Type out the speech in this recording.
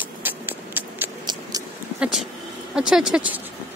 अच्छा अच्छा अच्छा अच्छा।